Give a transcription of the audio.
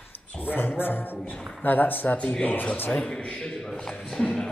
No, that's BBs, I'd say.